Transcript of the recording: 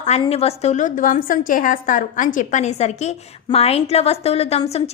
అన్ని వస్తువులు ధ్వంసం చేసేస్తారు అని చెప్పనేసరికి, మా ఇంట్లో వస్తువులు ధ్వంసం.